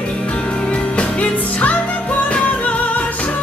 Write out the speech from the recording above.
It's time to put on a show.